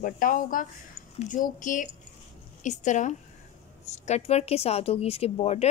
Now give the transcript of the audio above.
दुपट्टा होगा जो कि इस तरह कटवर्क के साथ होगी इसके बॉर्डर।